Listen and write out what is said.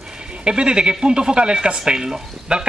E vedete che il punto focale è il castello. Dal